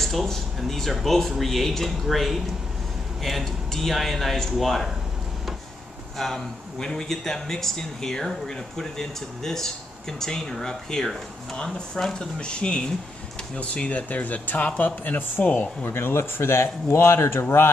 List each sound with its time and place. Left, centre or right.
0.0 s speech: centre
6.1 s speech: centre
12.4 s speech: left
15.8 s speech: left